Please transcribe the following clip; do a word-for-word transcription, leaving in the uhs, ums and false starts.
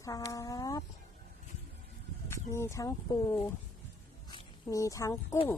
ครับ มีทั้งปู มีทั้งกุ้ง